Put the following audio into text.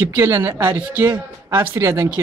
Кипкеланы Арифге, Австриядан